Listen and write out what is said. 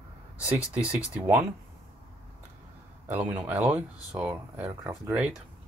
6061 aluminum alloy, so aircraft grade.